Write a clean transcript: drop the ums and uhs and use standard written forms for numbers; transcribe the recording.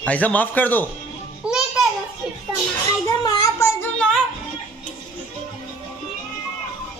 आयजा माफ कर दो। नहीं। आयजा माफ कर दो ना।